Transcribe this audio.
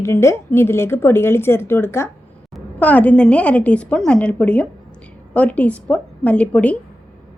ഇനി ഇതിലേക്ക് പൊടികൾ ചേർത്ത് കൊടുക്കാം. അപ്പോൾ ആദ്യം തന്നെ 1/2 ടീസ്പൂൺ മഞ്ഞൾപ്പൊടിയും 1 ടീസ്പൂൺ മല്ലിപ്പൊടി,